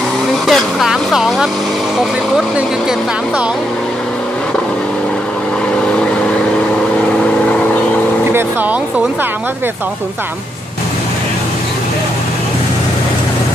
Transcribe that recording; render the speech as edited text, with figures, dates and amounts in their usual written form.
1732ครับ60 ฟุต 1.732 11.203ครับ 11.203